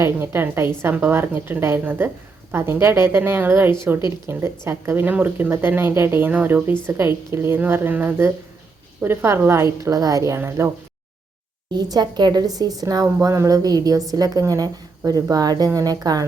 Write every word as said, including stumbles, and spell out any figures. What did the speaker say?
കഴിഞ്ഞിട്ടാണ് കേട്ടോ ഈ സംഭവം അറിഞ്ഞിട്ടുണ്ടായിരുന്നത്. അപ്പം അതിന്റെ ഇടയിൽ തന്നെ ഞങ്ങൾ കഴിച്ചുകൊണ്ടിരിക്കുന്നുണ്ട്. ചക്ക പിന്നെ മുറിക്കുമ്പോൾ തന്നെ അതിന്റെ ഇടയിൽ നിന്ന് ഓരോ പീസ് കഴിക്കില്ലേ എന്ന് പറയുന്നത് ഒരു ഫറലായിട്ടുള്ള കാര്യമാണല്ലോ. ഈ ചക്കയുടെ ഒരു സീസൺ ആകുമ്പോൾ നമ്മൾ വീഡിയോസിലൊക്കെ ഇങ്ങനെ ഒരുപാട് ഇങ്ങനെ കാണാം.